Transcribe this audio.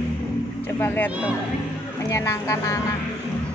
Coba lihat tuh, menyenangkan anak.